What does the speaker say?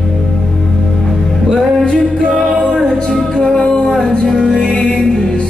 Where'd you go, where'd you go, why'd you leave this?